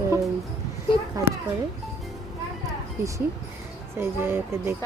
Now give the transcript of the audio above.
কাজ করে পিসি, সেই যে ওকে।